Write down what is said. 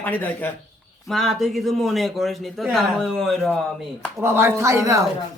পানি দেয় কে? মা, তুই কিছু মনে করিস নি তো, জামাই ওই রকমই। ও বাবা, খাই দাও।